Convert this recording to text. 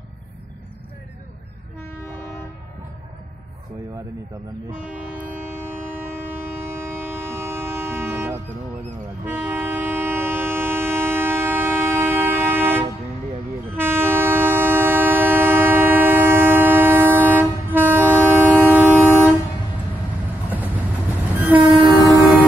कोई बात नहीं, चलन दे। मजा तो वजन। ट्रेन आ गई इधर।